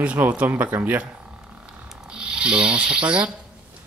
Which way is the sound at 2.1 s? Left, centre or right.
Centre.